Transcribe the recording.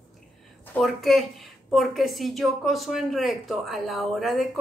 ¿Por qué? Porque si yo coso en recto a la hora de